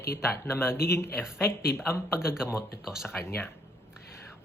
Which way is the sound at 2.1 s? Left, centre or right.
Centre.